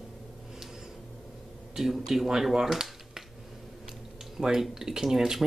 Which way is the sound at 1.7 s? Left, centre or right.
Centre.